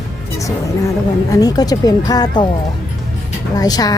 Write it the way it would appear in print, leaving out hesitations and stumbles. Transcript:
สวยนะคะทุกคน อันนี้ก็จะเป็นผ้าต่อ ลายช้าง